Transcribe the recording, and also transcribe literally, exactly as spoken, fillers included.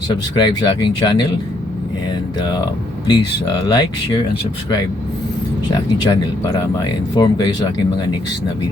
Subscribe sa aking channel and uh, please uh, like, share, and subscribe sa aking channel para ma-inform kayo sa aking mga next na video.